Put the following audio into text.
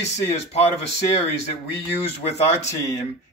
Is part of a series that we used with our team.